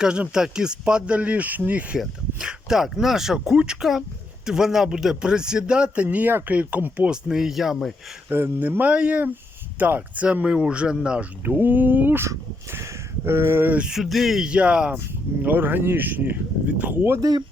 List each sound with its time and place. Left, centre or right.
0.0 s speech: centre
2.0 s speech: centre
8.3 s speech: right; by 11.3 s centre
11.4 s speech: right
12.7 s speech: right
13.7 s speech: centre
15.4 s speech: right
17.2 s speech: right